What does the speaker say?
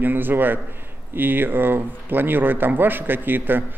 Называют. И планируя там ваши какие-то